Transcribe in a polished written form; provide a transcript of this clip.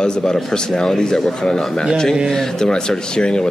About our personalities that were kind of not matching. Then when I started hearing about